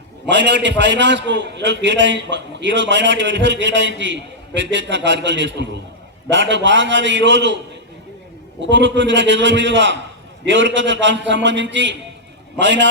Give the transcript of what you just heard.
Minority finance కు ఈరోజు minority welfare కేటాయించి పెద్ద ఎత్తున కార్యక్రమాలు చేస్తుంటారు. దాంట్లో భాగంగానే ఈరోజు ఉప ముఖ్యమంత్రి గారి చేతుల మీదుగా దేవరకద్ర కాన్స్టిట్యూన్సీకి సంబంధించి మైనారిటీ.